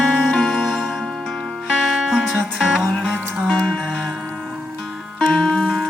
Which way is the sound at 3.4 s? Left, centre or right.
Centre.